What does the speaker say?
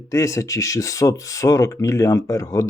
4640 мАч.